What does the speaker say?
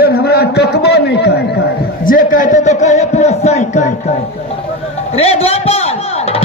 हमरा टोकबो नहीं कर, जे कहते तो कहे अपना साई कह। रे द्वारपाल।